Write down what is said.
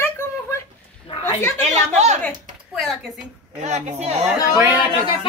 ¿Cómo fue? El amor. Pueda que sí. El amor. Pueda que sí.